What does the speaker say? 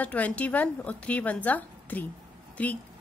21 और 3 1 ज़ा 3, 3।